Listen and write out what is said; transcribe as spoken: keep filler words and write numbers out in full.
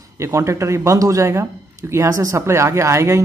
ये कॉन्टेक्टर ये बंद हो जाएगा, क्योंकि यहाँ से सप्लाई आगे आएगा ही।